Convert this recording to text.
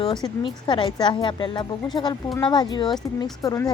व्यवस्थित मिक्स करायचं आहे आपल्याला. बघू शकाल पूर्ण भाजी व्यवस्थित मिक्स करून झाली.